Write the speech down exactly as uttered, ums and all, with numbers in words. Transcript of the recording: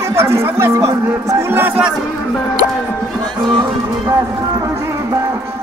ସବୁ ଆସିବ, ସ୍କୁଲ ନାଁ ସବୁ ଆସିବ।